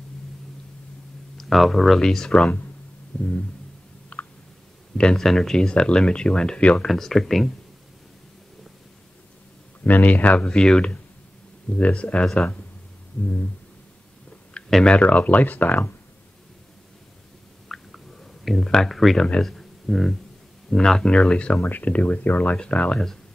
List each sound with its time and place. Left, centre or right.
1.4 s speech: centre
2.0 s speech: centre
4.1 s a sound: left
5.1 s speech: centre
6.9 s speech: centre
9.8 s speech: left
14.6 s a sound: left
14.9 s speech: left
17.6 s a sound: centre
18.7 s speech: centre
19.4 s a sound: centre
20.7 s speech: centre
21.1 s speech: centre
21.6 s speech: left